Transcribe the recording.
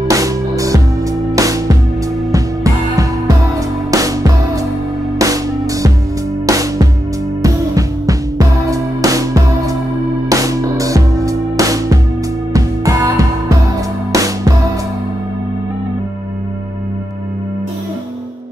(no speech)